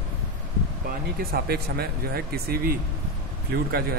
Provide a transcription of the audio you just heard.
पानी के सापेक्ष हमें जो है किसी भी फ्लूइड का जो है।